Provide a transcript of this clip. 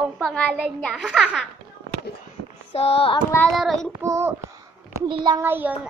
Ang pangalan niya. So, ang lalaroin po nila ngayon.